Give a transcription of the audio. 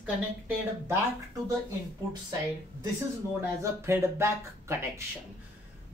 Connected back to the input side. This is known as a feedback connection.